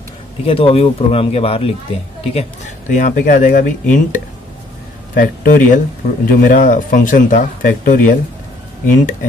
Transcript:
ठीक है। तो अभी वो प्रोग्राम के बाहर लिखते हैं, ठीक है। तो यहाँ पे क्या आ जाएगा अभी, इंट फैक्टोरियल, जो मेरा फंक्शन था फैक्टोरियल इंट।